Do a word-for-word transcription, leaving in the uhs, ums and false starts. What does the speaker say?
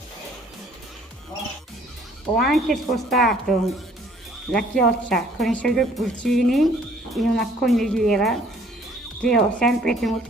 Ho anche spostato la chioccia con i suoi due pulcini in una conigliera che ho sempre tenuto.